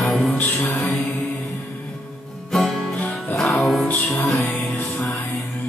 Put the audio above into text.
I will try to find.